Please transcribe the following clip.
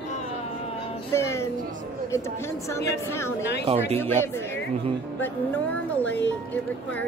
Then it depends on the county you live in. But normally it requires